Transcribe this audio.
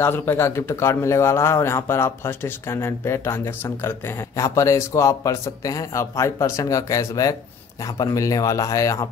50 रुपये का gift card मिलने वाला है। और यहाँ पर आप first scan and pay transaction करते हैं, यहाँ पर इसको आप पढ़ सकते हैं। 5% का कैशबैक यहाँ पर मिलने वाला है। यहाँ।